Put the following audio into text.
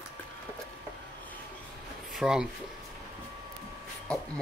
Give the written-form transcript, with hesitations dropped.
From up.